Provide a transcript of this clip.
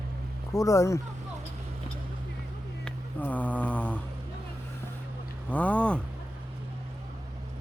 그래. 아.